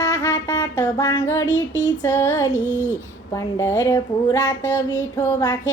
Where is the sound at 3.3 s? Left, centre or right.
Centre.